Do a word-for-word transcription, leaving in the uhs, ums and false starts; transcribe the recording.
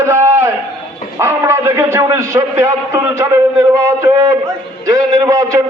যায়। আমরা দেখেছি উনিশশো তিয়াত্তর সালের নির্বাচন, যে নির্বাচন।